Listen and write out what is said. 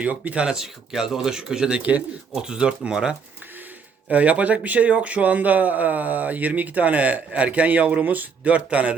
Yok. Bir tane çıkıp geldi. O da şu köşedeki 34 numara. Yapacak bir şey yok. Şu anda 22 tane erken yavrumuz, 4 tane.